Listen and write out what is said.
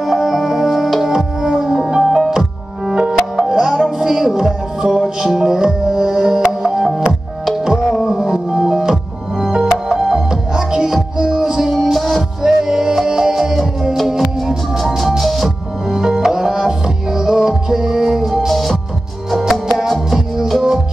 But I don't feel that fortunate. Whoa. I keep losing my faith, but I feel okay. I think I feel okay.